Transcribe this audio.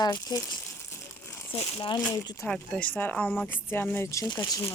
Erkek setler mevcut arkadaşlar. Almak isteyenler için kaçırmayın.